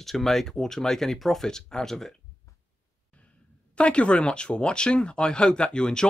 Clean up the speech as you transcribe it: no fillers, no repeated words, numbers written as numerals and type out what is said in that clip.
to make or to make any profit out of it. Thank you very much for watching. I hope that you enjoyed.